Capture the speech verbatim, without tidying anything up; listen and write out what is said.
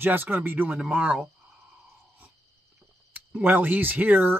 Jeff's gonna be doing tomorrow. Well, he's here.